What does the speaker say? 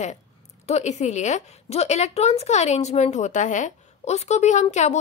है। तो इसीलिए जो इलेक्ट्रॉन्स का अरेंजमेंट होता है उसको भी हम क्या